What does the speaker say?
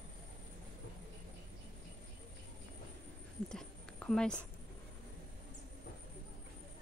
가만히 있어.